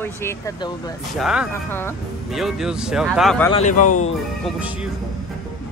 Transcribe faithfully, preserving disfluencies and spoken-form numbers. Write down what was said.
Gorjeta, Douglas. Já? Aham. Uhum. Meu Deus do céu. Tá, vai lá levar o combustível.